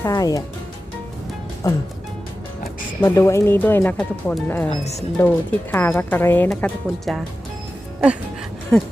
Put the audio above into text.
ใช่อ่ะ เออ มาดูไอ้นี้ด้วยนะคะทุกคน เออดูที่ทารักแร้นะคะทุกคนจ้า